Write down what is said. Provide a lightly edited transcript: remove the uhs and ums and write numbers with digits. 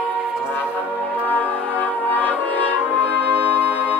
(no speech)